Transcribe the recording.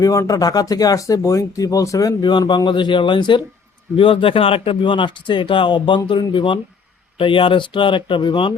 বিমানটা ঢাকা থেকে আসছে, বোয়িং 777 বিমান বাংলাদেশ এয়ারলাইন্সের। ভিউয়ার্স দেখেন আরেকটা বিমান আসতেছে, এটা অভ্যন্তরীণ বিমান, এটা এয়ার স্টার একটা বিমান।